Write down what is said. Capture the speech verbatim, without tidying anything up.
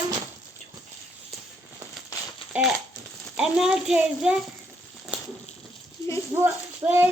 E, Emel teyze bu, bu.